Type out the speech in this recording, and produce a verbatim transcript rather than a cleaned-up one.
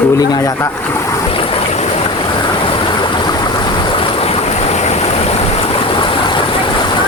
Huli nga yata.